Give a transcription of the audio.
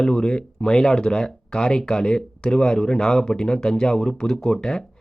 Mayiladuthurai, Karaikal, Thiruvarur, Nagapattinam, Thanjavur, Pudukkottai.